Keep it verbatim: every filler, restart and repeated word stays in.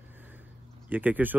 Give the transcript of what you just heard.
Il y a quelque chose.